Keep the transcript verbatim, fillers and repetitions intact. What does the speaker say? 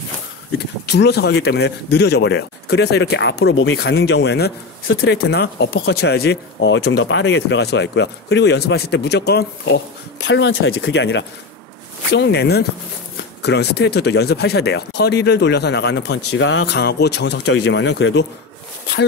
이렇게 둘러서 가기 때문에 느려져 버려요. 그래서 이렇게 앞으로 몸이 가는 경우에는 스트레이트나 어퍼컷 쳐야지 어, 좀 더 빠르게 들어갈 수가 있고요. 그리고 연습하실 때 무조건 어, 팔로만 쳐야지 그게 아니라 쭉 내는 그런 스트레이트도 연습하셔야 돼요. 허리를 돌려서 나가는 펀치가 강하고 정석적이지만은 그래도 팔